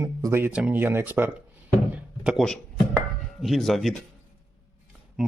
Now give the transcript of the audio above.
Здається мені, я не експерт. Також гільза від.